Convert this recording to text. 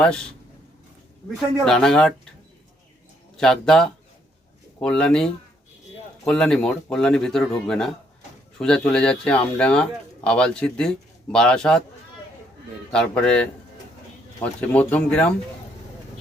বাস, রানাঘাট, চাকদা, কল্যাণী, কল্যাণী মোড়, কল্যাণী ভিতরে ঢুকবে না, সোজা চলে যাচ্ছে আমডাঙ্গা, আবালসিদ্ধি, বারাসাত, তারপরে হচ্ছে মধ্যমগ্রাম।